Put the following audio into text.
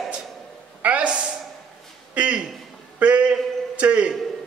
S I P C.